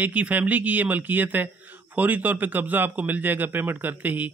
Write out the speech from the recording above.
एक ही फैमिली की ये मलकियत है। फौरी तौर पे कब्ज़ा आपको मिल जाएगा पेमेंट करते ही।